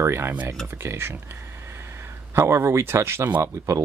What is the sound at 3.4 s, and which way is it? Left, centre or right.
Speech, right.